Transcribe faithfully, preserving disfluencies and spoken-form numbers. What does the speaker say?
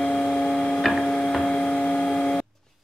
(no speech)